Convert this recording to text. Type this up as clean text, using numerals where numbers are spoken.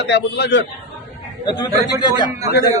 त्या बाजूला घर. तुम्ही प्रतिक्रिया द्या.